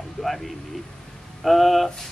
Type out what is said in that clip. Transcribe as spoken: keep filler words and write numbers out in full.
Untuk hari ini. Uh,